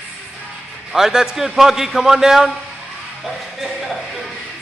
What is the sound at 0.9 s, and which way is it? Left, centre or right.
A man's voice, centre.